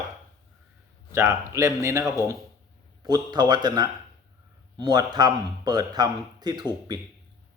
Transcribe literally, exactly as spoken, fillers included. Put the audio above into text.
จากเล่มนี้นะครับผม พุทธวจนะ หมวดธรรมเปิดธรรมที่ถูกปิด